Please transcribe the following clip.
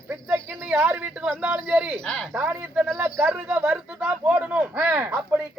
பிச்சைக்குன்னு யார் வீட்டுக்கு வந்தாலும் சரி, தானியத்தை நல்லா கருக வறுத்து தான் போடணும். அப்படி.